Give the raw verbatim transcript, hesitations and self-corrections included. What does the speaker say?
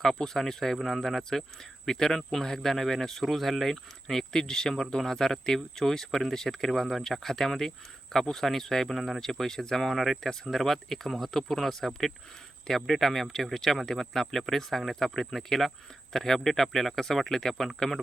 कापूस आणि सोयाबीन अनुदानाचं वितरण पुन्हा एकदा नव्यानं सुरू झालेलं आहे आणि एकतीस डिसेंबर दोन हजार ते चोवीसपर्यंत शेतकरी बांधवांच्या खात्यामध्ये कापूस आणि सोयाबीन अनुदानाचे पैसे जमा होणार आहेत. त्या संदर्भात एक महत्त्वपूर्ण असं अपडेट, ते अपडेट आम्ही आमच्या व्हिडिओच्या माध्यमातून आपल्यापर्यंत सांगण्याचा प्रयत्न केला. तर हे अपडेट आपल्याला कसं वाटलं ते आपण कमेंट.